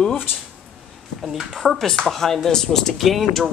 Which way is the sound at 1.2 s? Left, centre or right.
Centre.